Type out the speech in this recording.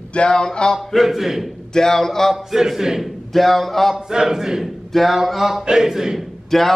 Down, up. 15. Down, up. 16. Down, up. 17. Down, up. 18. Down.